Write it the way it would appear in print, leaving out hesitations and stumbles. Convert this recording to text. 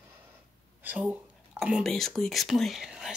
So I'm gonna basically explain.